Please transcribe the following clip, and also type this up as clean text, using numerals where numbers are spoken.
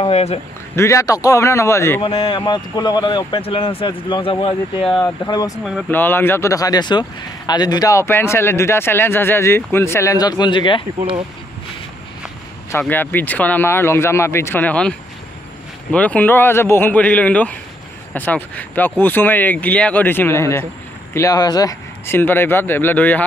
হৈ আছে। দুইটা টক্কৰ হ'ব নে নহ'ব আজি? মানে আমাৰ টিকুৰ লগত আজি অ'পেন চেলেঞ্জ আছে আজি লং জাম্পৰ। আজি এতিয়া দেখাই দিবচোন। লং জাম্পটো দেখাই দি আছোঁ। আজি দুটা অ'পেন চেলেঞ্জ, দুটা চেলেঞ্জ আছে আজি, কোন চেলেঞ্জত কোন জিকে। টিকুৰ লগত। চাওক, এয়া পিটছখন, আমাৰ লং জাম্প মাৰা পিটছখন এখন বহুত সুন্দৰ হৈ আছে, বৰষুণ পৰি থাকিলে কিন্তু। চাওক, কিবা কুচুমে ক্লিয়াৰ কৰি দিছে, মানে সিহঁতে ক্লিয়াৰ হৈ আছে। চিনপাত এইপাত এইবিলাক দৌৰি অহা।